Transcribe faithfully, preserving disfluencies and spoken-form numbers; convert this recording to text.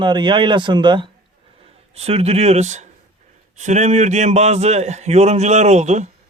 Yaylasında sürdürüyoruz. Süremiyor diyen bazı yorumcular oldu.